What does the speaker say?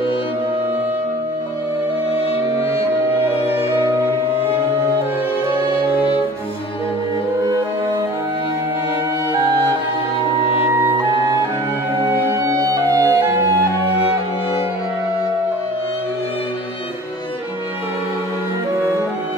(no speech)